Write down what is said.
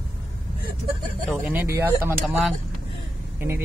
Tuh, ini dia teman-teman. Ini.